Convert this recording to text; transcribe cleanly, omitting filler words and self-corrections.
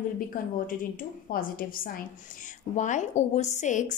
Will be converted into positive sign. Y over 6.